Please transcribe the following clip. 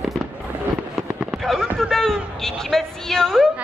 カウントダウンいきますよ。